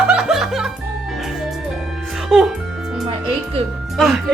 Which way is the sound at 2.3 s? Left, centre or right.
Centre.